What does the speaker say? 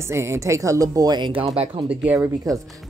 And take her little boy and go back home to Gary, because